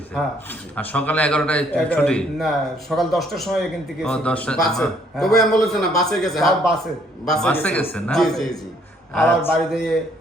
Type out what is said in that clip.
হ্যাঁ। আর সকালে 11টায় ছুটি? না, সকাল 10টার সময় এখান থেকে। ও, 10টা। বাসে, তবে অ্যাম্বুলেন্সে না, বাসে গেছে। তাও বাসে। বাসে গেছেন না? জি জি জি। আবার বাড়িতে।